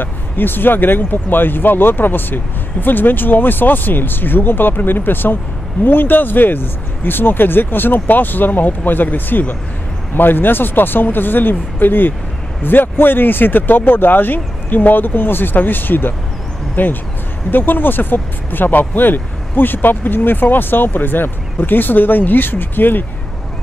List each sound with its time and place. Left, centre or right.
0.0 s speech: left